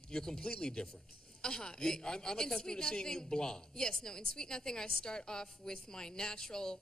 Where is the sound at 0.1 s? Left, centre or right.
Left.